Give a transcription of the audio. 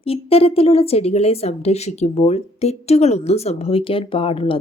ഇത്തരത്തിലുള്ള ചെടികളെ സംരക്ഷിക്കുമ്പോൾ തെറ്റുകളൊന്നും സംഭവിക്കാൻ പാടുള്ളതല്ല.